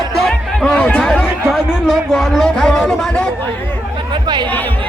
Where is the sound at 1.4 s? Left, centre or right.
Centre.